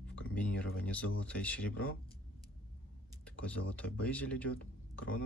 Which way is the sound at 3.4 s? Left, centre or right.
Centre.